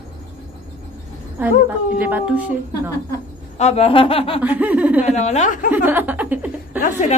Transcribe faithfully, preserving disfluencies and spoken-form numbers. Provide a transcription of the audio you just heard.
Ah, il n'est pas, il est pas touché, non. Ah bah, alors là, là c'est la